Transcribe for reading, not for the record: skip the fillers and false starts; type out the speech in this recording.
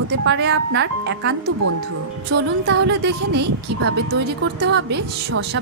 হতে পারে আপনার একান্ত বন্ধু। চলুন তাহলে দেখে নেই কিভাবে তৈরি করতে হবে শসা।